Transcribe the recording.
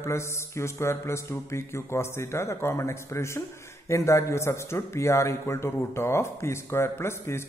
Plus q square plus 2pq cos theta, the common expression. In that you substitute PR equal to root of p square plus p